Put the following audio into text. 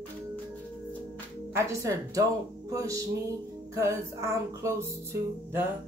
I just heard, don't push me, 'cause I'm close to the